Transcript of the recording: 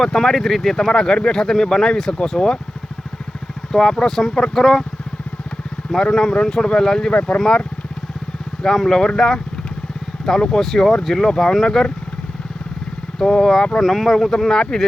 તમારી જ રીતે તમારા ઘર બેઠા તમે બનાવી શકો છો. તો આપણો સંપર્ક કરો. મારું નામ રણછોડભાઈ લાલજીભાઈ પરમાર, ગામ લવરડા, તાલુકો સિહોર, જિલ્લો ભાવનગર. તો આપણો નંબર હું તમને આપી દઈશ.